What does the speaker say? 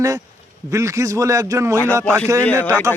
বিলকিস বলে একজন মহিলা, তাকে এনে টাকা।